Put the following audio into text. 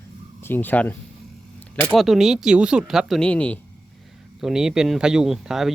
ชิงชัน แล้วก็ตัวนี้จิ๋วสุดครับตัวนี้นี่ ตัวนี้เป็นพยุงท้าย